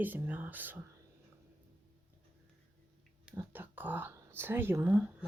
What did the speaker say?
З м'ясом. Отака. Це йому.